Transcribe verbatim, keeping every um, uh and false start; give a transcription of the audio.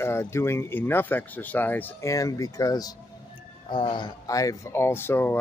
uh, doing enough exercise and because uh, I've also